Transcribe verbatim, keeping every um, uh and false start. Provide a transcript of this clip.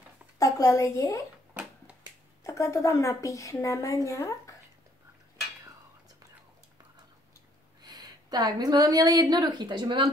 Takhle, lidi. Takhle to tam napíchneme nějak. Tak, my jsme to měli jednoduchý, takže my vám